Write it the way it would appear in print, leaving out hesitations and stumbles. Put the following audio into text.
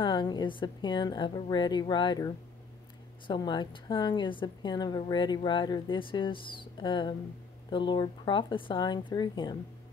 Tongue is the pen of a ready writer. So my tongue is the pen of a ready writer. This is the Lord prophesying through him.